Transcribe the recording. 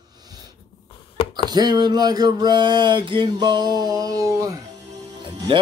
I came in like a wrecking ball. I